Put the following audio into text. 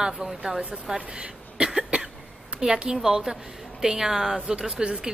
E tal, essas partes. E aqui em volta tem as outras coisas que